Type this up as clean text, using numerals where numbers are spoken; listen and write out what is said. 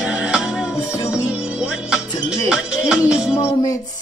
You feel me? To live Kenny's moments.